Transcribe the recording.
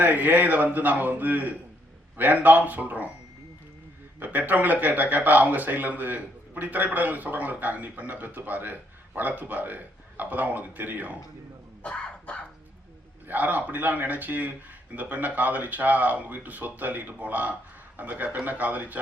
ஏன் இதை வந்து நாம வந்து வேண்டாம்னு சொல்றோம்? இப்போ பெற்றவங்களை கேட்டால் அவங்க சைட்ல இருந்து இப்படி திரைப்படங்களுக்கு சொல்றவங்க இருக்காங்க, நீ பெண்ணை பெத்து பாரு, வளர்த்து பாரு, அப்பதான் உனக்கு தெரியும். யாரும் அப்படிலாம் நினைச்சு இந்த பெண்ணை காதலிச்சா அவங்க வீட்டு சொத்து அள்ளிட்டு போகலாம், அந்த பெண்ணை காதலிச்சா.